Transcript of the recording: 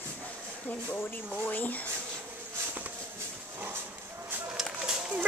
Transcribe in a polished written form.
Hey, Bodie boy.